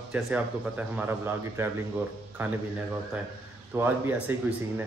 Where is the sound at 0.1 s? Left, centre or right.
Centre.